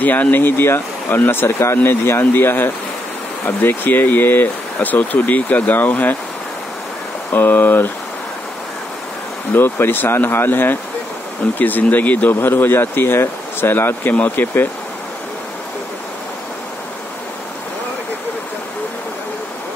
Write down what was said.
ध्यान नहीं दिया और न सरकार ने ध्यान दिया है। अब देखिए ये असौथूडीह का गांव है और लोग परेशान हाल हैं, उनकी ज़िंदगी दोभर हो जाती है सैलाब के मौके पे।